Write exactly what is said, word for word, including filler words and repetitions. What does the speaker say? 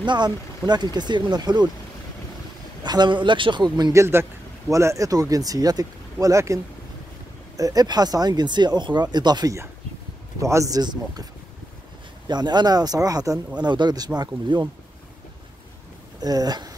نعم هناك الكثير من الحلول. إحنا ما بنقولكش اخرج من جلدك ولا اترك جنسيتك، ولكن ابحث عن جنسية أخرى إضافية تعزز موقفك. يعني أنا صراحة وأنا أدردش معكم اليوم.